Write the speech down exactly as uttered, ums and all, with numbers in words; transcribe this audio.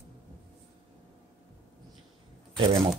E abbiamo.